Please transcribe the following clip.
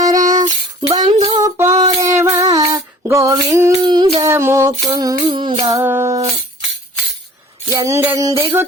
ಬಂಧು ಪೋರೆವ ಗೋವಿಂದ ಮುಕುಂದ. ಎಂದೆಂದಿಗೂ.